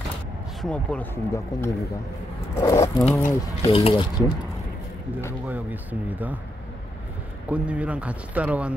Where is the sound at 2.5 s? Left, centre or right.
Centre.